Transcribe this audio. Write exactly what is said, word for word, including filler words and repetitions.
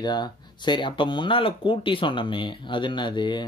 சரி, அப்போ முன்னால் கூட்டி சொன்னோமே அது என்னது?